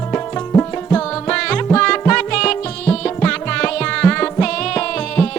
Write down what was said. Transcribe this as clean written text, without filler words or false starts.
তোমার পকেটে কি টাকা আছে?